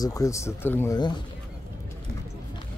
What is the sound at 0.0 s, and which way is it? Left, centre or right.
Speech, centre.